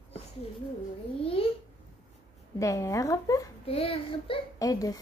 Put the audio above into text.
Se nourrit d'herbe d'herbe et de.